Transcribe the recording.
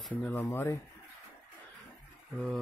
Femela mare.